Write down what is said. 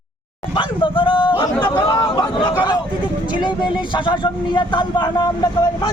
বন্ধ করো, বন্ধ করো, বন্ধ করো। রাজনীতিক ছিলিমিলি শাসন নিয়ে তাল বাহানা আমরা সবাই।